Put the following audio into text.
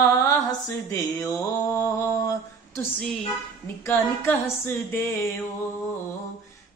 हसदे ओ, तुसी निक्का निक्का हसदे ओ।